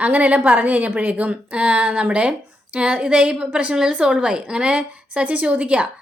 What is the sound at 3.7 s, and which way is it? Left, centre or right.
A woman's voice, centre.